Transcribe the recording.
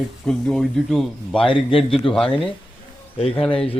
ওই দুটো বাইরের গেট দুটো ভাঙেনি, এইখানে এসে।